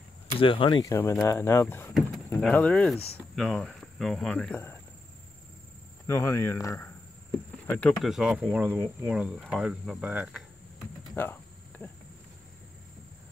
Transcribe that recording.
There's a honeycomb in that, and now there is. No, no honey. No honey in there. I took this off of one of the hives in the back. Oh, okay.